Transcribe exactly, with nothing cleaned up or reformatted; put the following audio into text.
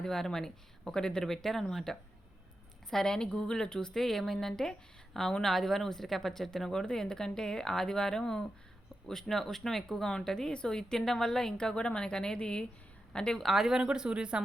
ఆదివారం అని ఒకరిద్దరు పెట్టారనమాట. సరే అని గూగుల్లో చూస్తే ఏమైందంటే, అవును ఆదివారం ఉసిరికాయ పచ్చడి తినకూడదు, ఎందుకంటే ఆదివారం ఉష్ణ ఉష్ణం ఎక్కువగా ఉంటుంది. సో ఇది తినడం వల్ల ఇంకా కూడా మనకు అనేది అంటే ఆదివారం కూడా సూర్యుడు.